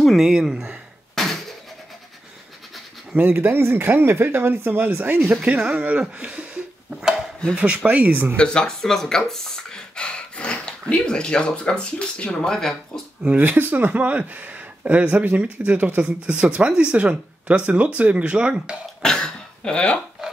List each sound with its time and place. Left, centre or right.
0.0 s speech: centre
1.1 s a sound: centre
3.2 s speech: right
5.2 s speech: centre
8.4 s speech: centre
13.2 s speech: right
19.0 s throat clearing: centre